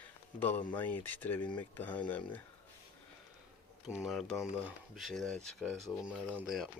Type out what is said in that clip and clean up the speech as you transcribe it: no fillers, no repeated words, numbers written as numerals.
Dalından yetiştirebilmek daha önemli. Bunlardan da bir şeyler çıkarsa bunlardan da yapmayı.